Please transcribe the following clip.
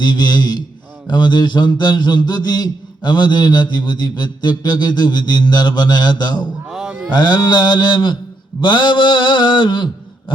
দিবে। আমাদের সন্তান সন্ততি, আমাদের নাতিপুতি প্রত্যেকটাকে তুমি দিনদার বানায়া দাও। আয় আল্লাহ আলেম বাবার।